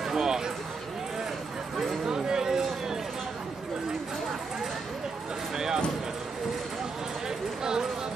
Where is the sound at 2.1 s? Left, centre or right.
Centre.